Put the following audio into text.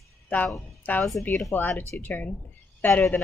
That was a beautiful attitude turn. Better than